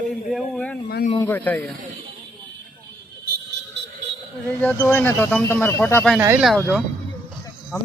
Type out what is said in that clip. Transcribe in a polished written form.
બેવું હે ને મન મોંઘો થાય. થઈ જતું હોય ને તો તમે તમારા ફોટા પાઈને આવી આવજો.